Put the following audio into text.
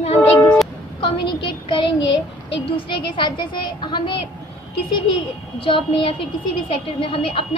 हम एक दूसरे कम्युनिकेट करेंगे एक दूसरे के साथ, जैसे हमें किसी भी जॉब में या फिर किसी भी सेक्टर में हमें अपना।